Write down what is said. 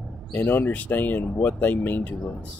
and understand what they mean to us.